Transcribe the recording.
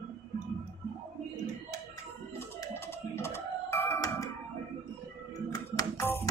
(no speech)